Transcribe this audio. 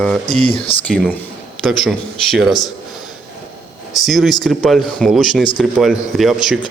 І скину. Так що ще раз. Сірий скрипаль, молочний скрипаль, рябчик.